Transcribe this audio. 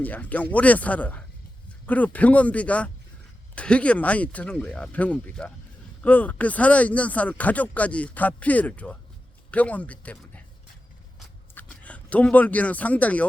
그냥 오래 살아. 그리고 병원비가 되게 많이 드는 거야. 병원비가. 그 살아있는 사람 가족까지 다 피해를 줘. 병원비 때문에. 돈 벌기는 상당히.